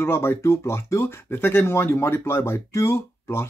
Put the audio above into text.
By 2 plus 2. The second one you multiply by 2 plus